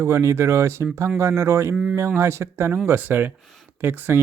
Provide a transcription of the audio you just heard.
이들의 심판관으로 임명하셨다는 것을 백성이.